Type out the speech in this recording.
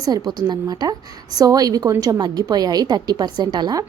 సరిపోతుందన్నమాట. So ఇవి కొంచెం మగ్గిపోయాయి 30% అలా.